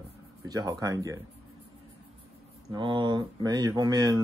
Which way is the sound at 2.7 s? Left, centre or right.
Centre.